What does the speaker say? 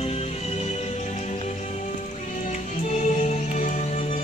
(no speech)